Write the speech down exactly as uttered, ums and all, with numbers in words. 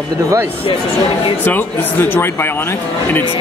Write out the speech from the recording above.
The device. So this is the Droid Bionic, and it's